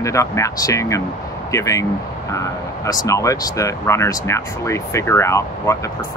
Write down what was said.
Ended up matching and giving us knowledge that runners naturally figure out what the preferred